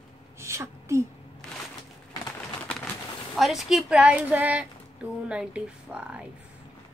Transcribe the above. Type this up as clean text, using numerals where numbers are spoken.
शक्ति। और इसकी प्राइस है 295।